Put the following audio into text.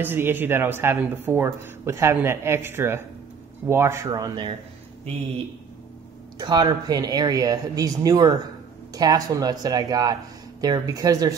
This is the issue that I was having before with having that extra washer on there. The cotter pin area, these newer castle nuts that I got, because they're